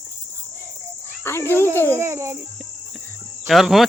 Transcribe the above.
আর এবার ঘুমো।